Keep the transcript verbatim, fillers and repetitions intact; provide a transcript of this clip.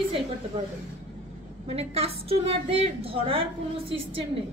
Sell করতে পারবেন, মানে কাস্টমারদের ধরার কোনো সিস্টেম নেই।